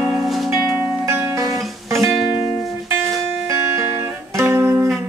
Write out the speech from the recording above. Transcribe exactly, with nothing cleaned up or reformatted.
(no speech)